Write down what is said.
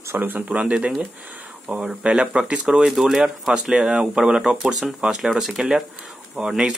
Solution तुरंत दे देंगे। और पहले आप प्रैक्टिस करो ये दो layer, first layer ऊपर वाला top portion, first layer और सेकेंड लेयर, और नेक्स्ट।